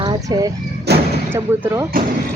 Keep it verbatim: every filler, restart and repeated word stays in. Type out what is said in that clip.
આ છે ચબૂતરો.